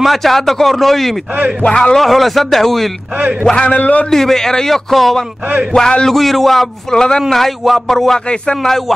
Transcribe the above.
Farmaajo hadda ka hor noo yimid, waxaa loo xulay saddex wiil, waxaana loo dhiibay erayo kooban. Waxaa lagu yidhi: waa ladannahay, waa barwaaqaysannahay.